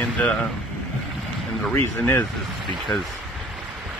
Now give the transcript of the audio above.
And the reason is because